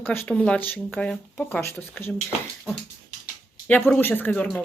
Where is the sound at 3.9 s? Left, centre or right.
Left.